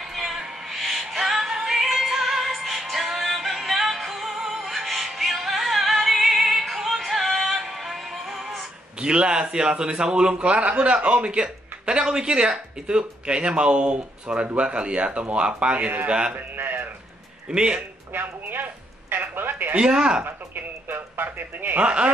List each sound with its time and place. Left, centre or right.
0.1 s a sound: centre
0.7 s music: centre
9.0 s a man's voice: centre
16.3 s a sound: right
17.5 s speech: centre
18.1 s a sound: right
19.7 s speech: centre
20.2 s speech: right
21.8 s a man's voice: right